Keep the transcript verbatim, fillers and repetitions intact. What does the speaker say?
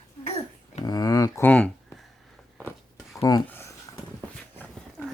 어, 공. 공.